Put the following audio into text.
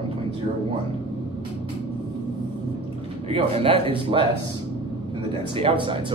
1.01. There you go, and that is less than the density outside. So